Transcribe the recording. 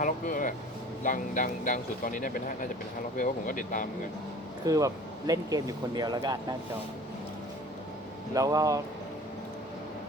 Heartrocker แหละดังดังดังสุดตอนนี้น่าจะเป็น Heartrocker เพราะผมก็ติดตามเหมือนกัน คือแบบเล่นเกมอยู่คนเดียวแล้วก็อัดหน้าจอ แล้วก็